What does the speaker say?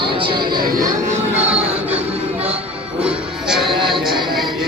Yamuna.